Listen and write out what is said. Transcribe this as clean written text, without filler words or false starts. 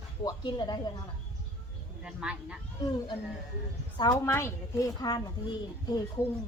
ปวกกินแล้วได้เฮือนเฮาน่ะ เรือนไม้นะ เอออันเสาไม้แล้วเทคานน่ะเทคุ้ง